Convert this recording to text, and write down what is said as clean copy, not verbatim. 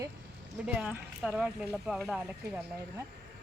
ഇവിടെ തറവാട്ടിലുള്ളപ്പോൾ അവിടെ അലക്ക് കല്ലായിരുന്നു.